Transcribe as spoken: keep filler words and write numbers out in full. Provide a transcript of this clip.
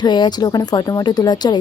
হয়ে গেছিলো, ওখানে ফটো মটো তোলা হচ্ছে। আর।